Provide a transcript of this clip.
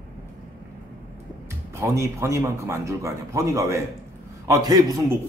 퍼니만큼 안 줄 거 아니야. 퍼니가 왜? 아, 걔 무슨 뭐.